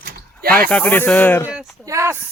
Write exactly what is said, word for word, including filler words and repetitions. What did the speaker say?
Hi Kakade sir.